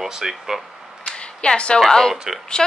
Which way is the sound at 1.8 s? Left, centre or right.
Centre.